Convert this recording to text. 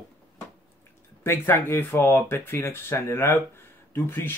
Big thank you for BitFenix for sending it out. Do appreciate.